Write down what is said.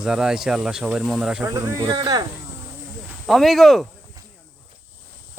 যারা আইসে আল্লাহ সবার মনের আশা পূরণ করুক। আমিগো।